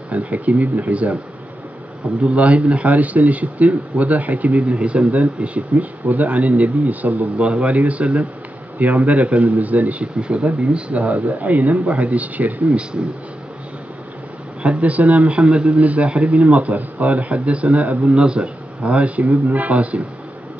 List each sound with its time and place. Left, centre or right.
0.1 s a man's voice: right
2.2 s a man's voice: right
10.2 s a man's voice: right
14.6 s a man's voice: right